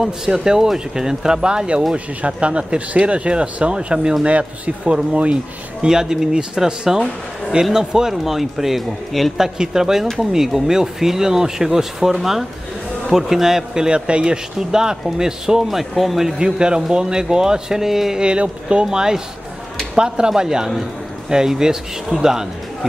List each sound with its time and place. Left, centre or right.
0.0 s a man's voice: centre; by 5.9 s right
5.9 s speech: centre
9.4 s speech: centre
15.9 s speech: centre
16.3 s speech: right
18.2 s speech: right